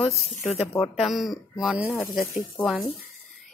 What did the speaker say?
To the bottom one or the thick one.